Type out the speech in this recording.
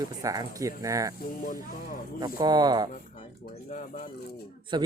ภาษาอังกฤษนะฮะ ลุงมนก็ แล้วก็ มาขายหวยหน้าบ้านลุง ส